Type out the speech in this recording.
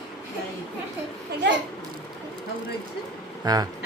હા.